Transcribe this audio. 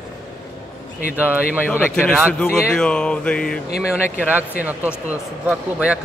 I da imaju neke Dobro, ti nisi dugo reakcije. bio ovde i Imaju neke reakcije na to što su dva kluba. Ja